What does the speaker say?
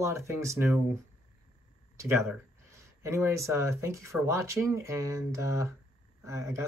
Lot of things new together. Anyways, thank you for watching, and I guess.